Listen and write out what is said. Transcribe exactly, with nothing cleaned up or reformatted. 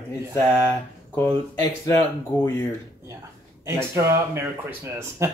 It's uh, called Extra God Jul. Yeah. Extra Merry Christmas.